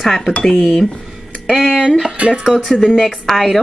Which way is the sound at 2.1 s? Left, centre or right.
Right.